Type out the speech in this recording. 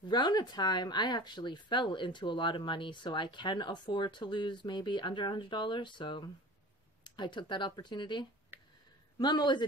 Rona time, I actually fell into a lot of money, so I can afford to lose maybe under $100. So I took that opportunity. Mummo is a